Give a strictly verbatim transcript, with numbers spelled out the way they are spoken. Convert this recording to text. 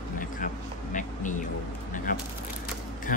นะครับ Mac Neo นะครับ